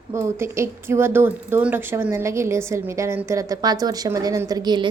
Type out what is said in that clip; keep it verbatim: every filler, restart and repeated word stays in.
बहुतेक एक किंवा दोन दोन रक्षाबंधनला गेले असेल मी. त्यानंतर आता पाच वर्षामध्ये नंतर गेले.